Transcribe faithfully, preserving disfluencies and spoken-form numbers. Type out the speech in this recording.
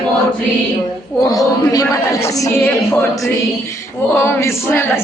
போற்றி. ஓம் விமலலட்சுமியே போற்றி. ஓம் விஷ்ணு.